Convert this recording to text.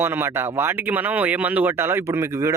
అనమాట. వాటికి మనం ఏ మందు కొట్టాలో ఇప్పుడు మీకు వీడియో.